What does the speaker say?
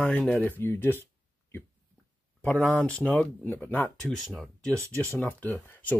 Find that if you put it on snug, but not too snug, just enough to so